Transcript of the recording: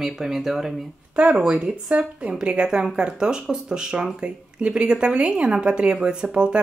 и помидорами. Второй рецепт. Приготовим картошку с тушенкой. Для приготовления нам потребуется 1,5